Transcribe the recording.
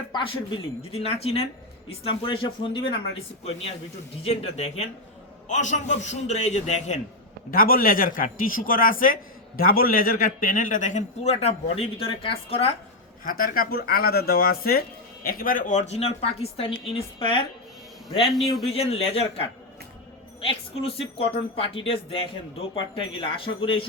পাশের বিল্ডিং। যদি না চিনেন, ইসলামপুরে এসে ফোন দিবেন, আমরা রিসিভ করে নিয়ে আসবো। একটু ডিজাইনটা দেখেন, অসম্ভব সুন্দর। এই যে দেখেন, ডাবল লেজার কাট, টিস্যু করা আছে, ডাবল লেজার কাট। প্যানেলটা দেখেন, পুরাটা বডির ভিতরে কাজ করা, হাতার কাপড় আলাদা দেওয়া আছে। একেবারে original Pakistani inspire, brand new design, laser cut, exclusive cotton party dress। দেখেন দোপাট্টা গেলে আশা করি এই।